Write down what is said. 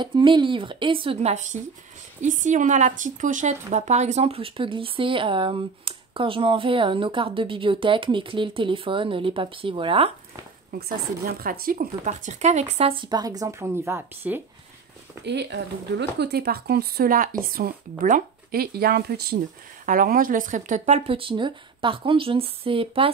Mes livres et ceux de ma fille. Ici, on a la petite pochette, par exemple, où je peux glisser quand je m'en vais nos cartes de bibliothèque, mes clés, le téléphone, les papiers, voilà. Donc ça, c'est bien pratique. On peut partir qu'avec ça si, par exemple, on y va à pied. Et donc de l'autre côté, par contre, ceux-là, ils sont blancs et il y a un petit nœud. Alors moi, je laisserai peut-être pas le petit nœud. Par contre, je ne sais pas.